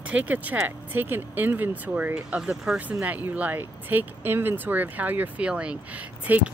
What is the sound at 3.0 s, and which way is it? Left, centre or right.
Speech, right.